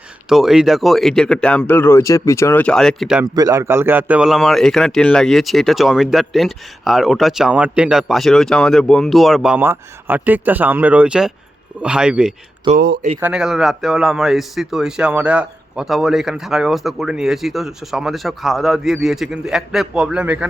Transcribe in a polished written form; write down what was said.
তো এই দেখো, এটি একটা টেম্পল রয়েছে, পিছনে রয়েছে আরেকটি টেম্পল। আর কালকে রাত্রেবেলা আমার এখানে টেন্ট লাগিয়েছি, এটা হচ্ছে অমিতদার টেন্ট, আর ওটা হচ্ছে আমার টেন্ট, আর পাশে রয়েছে আমাদের বন্ধু আর বামা, আর ঠিক তার সামনে রয়েছে হাইওয়ে। তো এইখানে কাল রাত্রেবেলা আমরা এসেছি, তো এসে আমরা কথা বলে এখানে থাকার ব্যবস্থা করে নিয়েছি। তো আমাদের সব খাওয়া দাওয়া দিয়ে দিয়েছে, কিন্তু একটাই প্রবলেম এখানে।